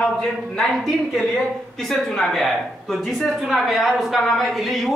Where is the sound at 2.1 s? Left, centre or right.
Centre.